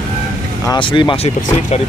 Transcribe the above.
Asli masih bersih dari